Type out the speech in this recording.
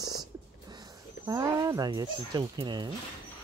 아, 나 얘 진짜 웃기네.